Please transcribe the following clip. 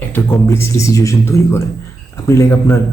একটা complexity situation তৈরি করে। আপনি লাইক আপনার